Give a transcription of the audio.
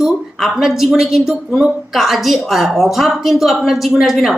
আপনার জীবনে কিন্তু কোনো কাজে অভাব কিন্তু আপনার জীবনে আসবে না।